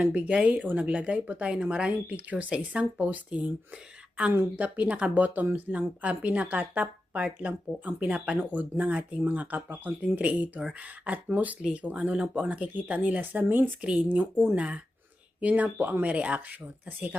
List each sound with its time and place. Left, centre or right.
0.0 s speech: right